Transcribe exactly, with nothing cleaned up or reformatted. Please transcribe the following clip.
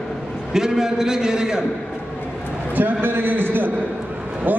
Bir metre geri gel. Çemberi genişlet.